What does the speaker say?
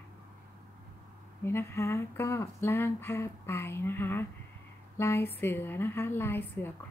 นี่นะคะก็ล่างภาพไปนะคะ ลายเสือนะคะ ลายเสือ